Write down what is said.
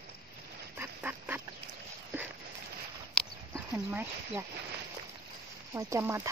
ตัด ตัด ตัด เห็นไหม ใหญ่ ว่าจะมา